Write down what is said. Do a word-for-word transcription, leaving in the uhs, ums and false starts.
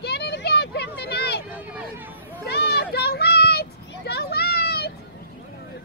Get it again, Kryptonite! Go, don't wait! Don't wait!